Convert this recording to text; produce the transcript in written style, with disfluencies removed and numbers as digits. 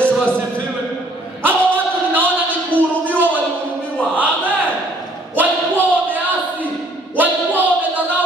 Yesu asifiwe. Hawa watu ninaona ni kuhurumiwa, walihurumiwa. Amen. Walikuwa wameasi, walikuwa wamedharau.